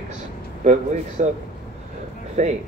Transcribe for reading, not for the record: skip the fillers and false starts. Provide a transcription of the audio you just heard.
But wakes up faint.